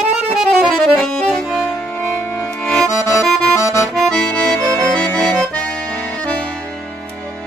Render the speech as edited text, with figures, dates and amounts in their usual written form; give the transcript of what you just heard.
(no speech)